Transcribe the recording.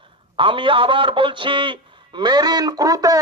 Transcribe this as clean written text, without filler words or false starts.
আমি আবার বলছি, মেরিন ক্রুতে।